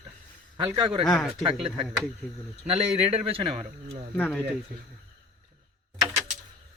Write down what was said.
হালকা করে। হ্যাঁ, ঠিক আছে, হ্যাঁ, থাকলে থাকবে। ঠিক ঠিক বলেছো। নাহলে এই রেডের পেছনে মারো। না না, এটাই ঠিক।